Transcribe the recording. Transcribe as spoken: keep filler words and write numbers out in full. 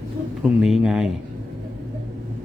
พรุ่งนี้ไง